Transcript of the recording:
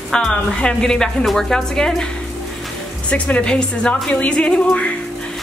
And I'm getting back into workouts again. 6-minute pace does not feel easy anymore.